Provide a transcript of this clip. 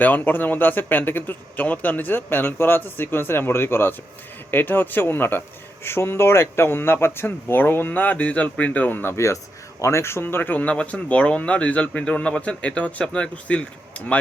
রেওয়ান কটনের মধ্যে আছে। প্যান্টটা কিন্তু চমৎকার, নিচে প্যানেল করা আছে, সিকোয়েন্সের এমব্রয়ডারি করা আছে। এটা হচ্ছে ওন্নাটা, সুন্দর একটা ওন্না পাচ্ছেন, বড় ওন্না, ডিজিটাল প্রিন্টের ওন্না ভিউয়ার্স। অনেক সুন্দর একটা ওন্না পাচ্ছেন, বড় ওন্না, ডিজিটাল প্রিন্টের ওন্না পাচ্ছেন। এটা হচ্ছে আপনার একটু সিল্ক।